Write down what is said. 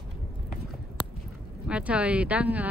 Ngoài trời đang.